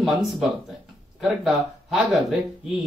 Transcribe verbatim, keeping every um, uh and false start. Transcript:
Months ಬರುತ್ತೆ, ಕರೆಕ್ಟಾ? ಹಾಗಾದ್ರೆ ಈ.